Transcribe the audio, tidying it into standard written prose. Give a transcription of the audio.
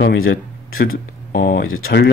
그럼 이제 이제.